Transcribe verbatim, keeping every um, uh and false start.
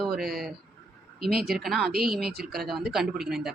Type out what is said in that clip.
ஒரு இமேஜ் இருக்குன்னா அதே இமேஜ் இருக்கிறத வந்து கண்டுபிடிக்கணும் இந்த.